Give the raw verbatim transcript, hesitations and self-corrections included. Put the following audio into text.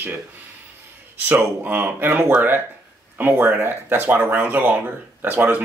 Shit. So, um, and I'm aware of that. I'm aware of that. That's why the rounds are longer. That's why there's